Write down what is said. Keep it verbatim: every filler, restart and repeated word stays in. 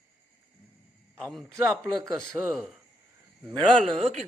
आमचं आपलं कसं मिळालं की.